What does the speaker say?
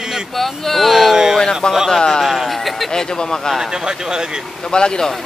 Enak banget. Oh, enak banget lah. Coba makan. Coba lagi. Coba lagi dong.